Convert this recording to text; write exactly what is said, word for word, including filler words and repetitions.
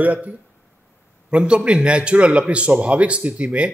हो जाती है, परंतु अपनी नेचुरल, अपनी स्वाभाविक स्थिति में।